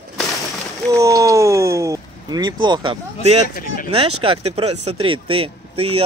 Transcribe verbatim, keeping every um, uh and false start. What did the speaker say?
Оу, неплохо. Ты от- знаешь как, ты про... смотри, ты, ты.